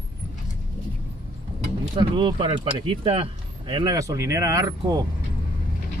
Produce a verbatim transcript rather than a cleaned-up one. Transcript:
Un saludo para el parejita, allá en la gasolinera Arco.